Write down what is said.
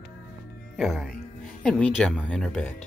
Aye, and wee Gemma in her bed.